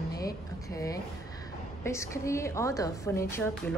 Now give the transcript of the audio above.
Okay, basically all the furniture belong.